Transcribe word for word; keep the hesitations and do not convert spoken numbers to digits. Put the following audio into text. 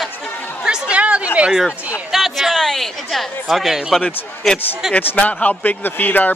Personality makes your- the team. That's right. It does. Okay, but it's it's it's not how big the feet are.